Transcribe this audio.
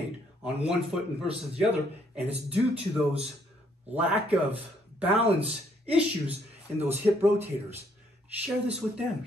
On one foot and versus the other, and it's due to those lack of balance issues in those hip rotators. Share this with them.